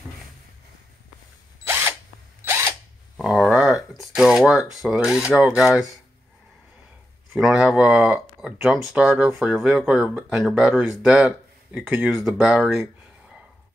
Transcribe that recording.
All right, it still works. So there you go, guys. If you don't have a jump starter for your vehicle and your battery's dead, you could use the battery.